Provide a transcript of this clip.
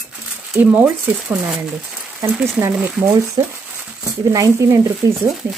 ఈ మౌల్డ్స్ తీసుకున్నానండి. కనిపిస్తుందండి మీకు మౌల్డ్స్? ఇవి 99 రూపీస్. మీకు.